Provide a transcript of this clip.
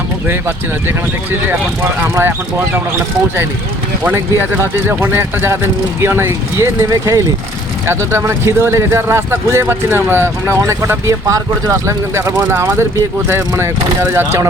ভেবে পাচ্ছি না, যেখানে দেখছি যে এখন আমরা এখন পর্যন্ত আমরা ওখানে পৌঁছাইনি। অনেক বিয়ে আছে, ভাবছি যে ওখানে একটা জায়গাতে গিয়ে মানে গিয়ে নেমে খেয়ে নি, এতটা মানে খিদেও লেগেছে আর রাস্তা খুঁজেই পাচ্ছি না। আমরা আমরা অনেক কটা বিয়ে পার করে চলে আসলাম, কিন্তু এখন পর্যন্ত আমাদের বিয়ে কোথায়, মানে কোন জায়গায় যাচ্ছে আমরা।